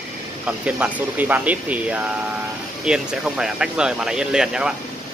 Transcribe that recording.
Còn phiên bản Suzuki Bandit thì yên sẽ không phải là tách rời mà là yên liền nha các bạn.